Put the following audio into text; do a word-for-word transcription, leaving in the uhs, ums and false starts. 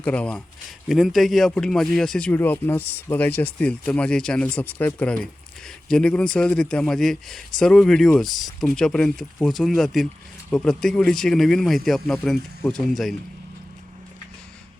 करावा. विनंती आहे की यापुढील माझे असेच व्हिडिओ आपणास बघायचे असतील तर माझे चॅनल सबस्क्राईब करावे, जेणेकरून सहजरित्या माझे सर्व व्हिडिओज तुमच्यापर्यंत पोहोचून जातील व प्रत्येक वेळीची एक नवीन माहिती आपणापर्यंत पोहोचून जाईल.